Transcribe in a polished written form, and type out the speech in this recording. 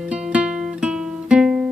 (no speech)